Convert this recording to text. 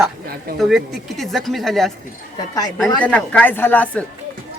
तो व्यक्ती किती जखमी झाले असतील आणि त्यांना काय झालं असेल.